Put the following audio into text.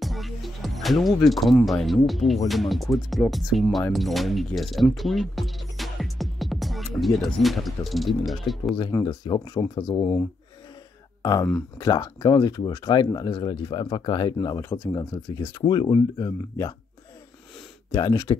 Hallo, willkommen bei Nobo, heute mal ein Kurzblog zu meinem neuen GSM-Tool. Wie ihr das seht, habe ich das so ein Ding in der Steckdose hängen, das ist die Hauptstromversorgung. Klar, kann man sich drüber streiten, alles relativ einfach gehalten, aber trotzdem ganz nützliches Tool. Und ja, der eine Stecker